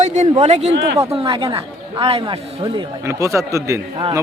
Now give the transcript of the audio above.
ওই দিন বলে কিন্তু কত লাগে না, 2.5 মাস হলেই হয়। মানে 75 দিন। হ্যাঁ।